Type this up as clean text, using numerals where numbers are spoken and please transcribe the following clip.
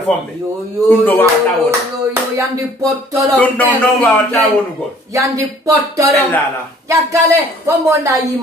Fomɓe. Yo, yo, ɗum ɗo wawata wonde. Yo, yo, yandi pottoɗo. Ɗum ɗon non wawata wonugol. Yandi pottoɗo. Ella ala. Ƴakkale, ko mbonɗa yima.